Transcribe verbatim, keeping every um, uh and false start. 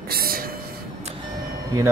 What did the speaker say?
You know.